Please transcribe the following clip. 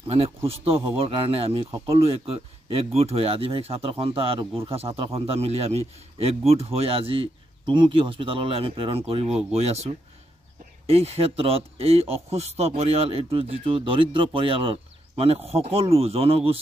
মানে সুস্থ হ'বৰ কাৰণে আমি সকলো একগোট হৈ আদিবাসী ছাত্ৰ সন্থা আৰু গোৰ্খা ছাত্ৰ সন্থা মিলি আমি একগোট হৈ আজি টুমুকী হস্পিটেললৈ আমি প্ৰেৰণ কৰিব গৈ আছোঁ। এই ক্ষেত্ৰত এই অসুস্থ পৰিয়াল, এইটো যিটো দৰিদ্ৰ পৰিয়ালৰ মানে সকলো জনগোষ্ঠী।